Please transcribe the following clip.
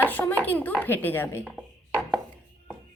সময় কিন্তু ফেটে যাবে।